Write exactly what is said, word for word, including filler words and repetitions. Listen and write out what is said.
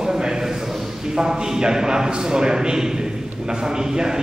Permetterselo. Infatti gli Arconati sono realmente una famiglia.